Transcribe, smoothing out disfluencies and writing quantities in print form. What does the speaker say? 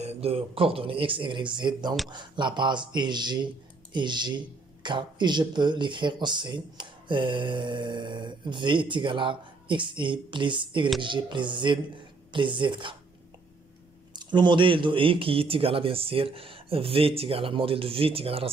De coordonnées x, y, z dans la base I, J, I, J, K. Et je peux l'écrire aussi V est égal à XI plus YJ plus Z plus ZK. Le modèle de I qui est égal à, bien sûr, V est égal à, modèle de V est égal à.